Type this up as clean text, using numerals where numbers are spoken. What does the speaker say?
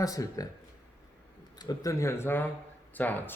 때 어떤 현상? 자,